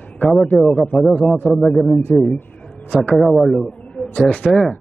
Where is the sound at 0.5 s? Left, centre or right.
Centre.